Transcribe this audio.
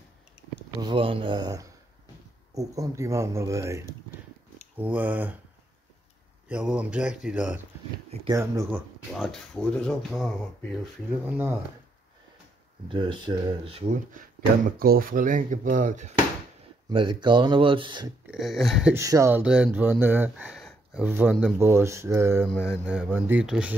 Van, hoe komt die man erbij? Hoe, ja, waarom zegt hij dat? Ik heb nog wat foto's opgehangen van pedofielen vandaag. Dus dat is goed. Ik heb mijn koffer al ingepakt. Met de carnavalssjaal d'rin van Den Bosch, van Dietrich.